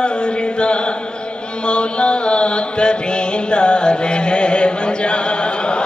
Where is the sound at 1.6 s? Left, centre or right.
Left.